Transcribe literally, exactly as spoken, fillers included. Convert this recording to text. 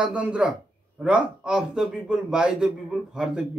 प्रजातन्त्र र of the people, by the people, for the people.